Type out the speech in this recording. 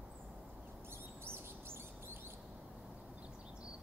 (no speech)